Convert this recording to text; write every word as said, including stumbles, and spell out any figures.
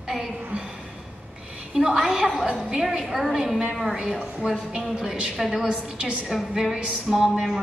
I, you know, I have a very early memory with English, but it was just a very small memory.